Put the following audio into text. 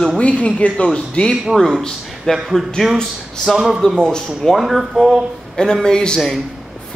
That we can get those deep roots that produce some of the most wonderful and amazing